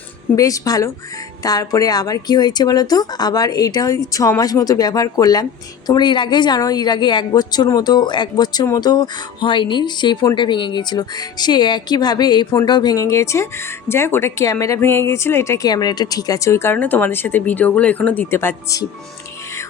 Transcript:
বেশ ভালো। তারপরে আবার কি হয়েছে বলো তো, আবার এইটা ওই 6 মাস মতো ব্যবহার করলাম। তোমরা এর আগেই জানো, এর আগে এক বছর মতো হয়নি সেই ফোনটা ভেঙে গিয়েছিলো। সে একইভাবে এই ফোনটাও ভেঙে গিয়েছে। যাই হোক, ওটা ক্যামেরা ভেঙে গিয়েছিলো, এটা ক্যামেরাটা ঠিক আছে, ওই কারণে তোমাদের সাথে ভিডিওগুলো এখনও দিতে পারছি।